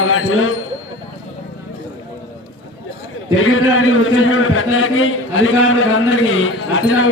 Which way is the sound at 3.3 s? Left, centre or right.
Left.